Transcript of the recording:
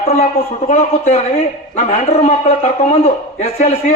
Petrol ಹಾಕು ಸುಟ್ಕೊಳಕ್ಕೂ ತಯಾರಿದೀವಿ. ನಮ್ಮ ಹೆಂಡ್ರ ಮಕ್ಕಳು ಕರ್ಕೊಂಬಂದು SLC.